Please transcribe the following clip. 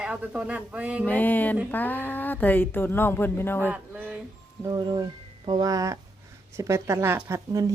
เอาแต่ตัวนั้นไปเองเลย แม่นป้าแต่อีตูนน้องเพิ่นพี่น้องเอ้ย บาทเลย โดยเพราะว่าสิไปตลาดผัดเงิน